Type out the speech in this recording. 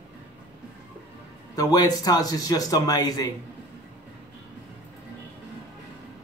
The way it starts is just amazing.